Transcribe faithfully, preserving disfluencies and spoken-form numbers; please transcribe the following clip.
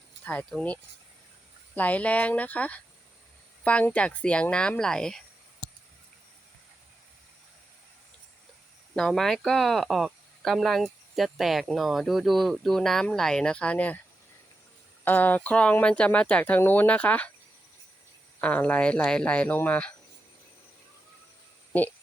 ถ่ายตรงนี้ ไหลแรงนะคะ ฟังจากเสียงน้ำไหล หน่อไม้ก็ออกกำลังจะแตกหน่อดูดูดูน้ำไหลนะคะเนี่ย เอ่อคลองมันจะมาจากทางนู้นนะคะ อ่าไหลไหลไหลลงมา นี่